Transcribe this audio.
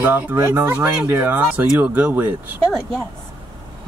Rudolph the Red-Nosed Reindeer, huh? So you a good witch. Feel it, yes.